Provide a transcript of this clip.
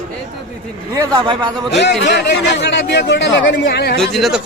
নিয়ে যা ভাই, মাঝে মধ্যে। দুই তিনটা তো।